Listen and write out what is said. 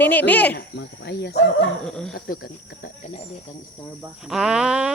Nini, bi. Mga kapayas. Kato kang kata kana di kang Starbucks. Ah.